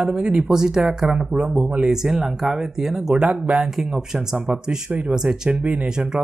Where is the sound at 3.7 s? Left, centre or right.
Centre.